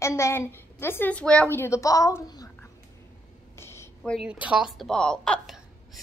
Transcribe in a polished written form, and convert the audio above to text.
And then this is where we do the ball, where you toss the ball up.